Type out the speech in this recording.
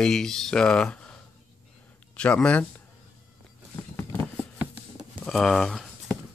He's Jumpman.